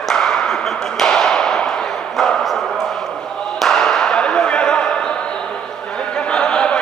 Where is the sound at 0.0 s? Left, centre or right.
Centre.